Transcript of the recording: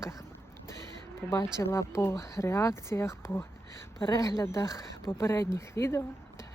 Побачила по реакціях, по переглядах попередніх відео.